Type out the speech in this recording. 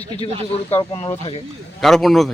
কিছু কিছু গরু কারো 15 থাকে। কারো 15।